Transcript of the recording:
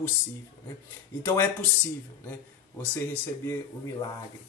Possível, né? Então é possível, né, você receber o milagre.